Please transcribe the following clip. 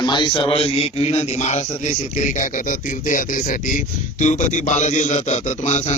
माझी सर्वांना एक विनंती, महाराष्ट्रातले शेतकरी काय करतात, तीर्थयात्रेसाठी तिरुपती बालाजीला जातात. तर तुम्हाला सांग.